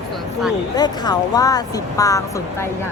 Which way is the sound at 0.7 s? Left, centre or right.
Centre.